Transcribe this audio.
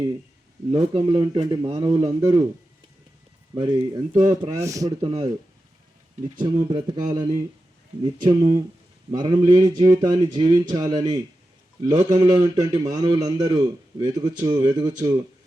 లోకంలో ఉన్నటువంటి మానవులందరూ మరి ఎంతో ప్రయాసపడుతున్నారు. నిత్యము బ్రతకాలని, నిత్యము మరణం లేని జీవితాన్ని జీవించాలని లోకంలో ఉన్నటువంటి మానవులందరూ వెతుకుచూ వెతుకుచూ.